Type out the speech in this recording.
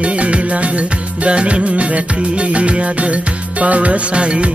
ළඟ දනින් වැටී අද පවසයි.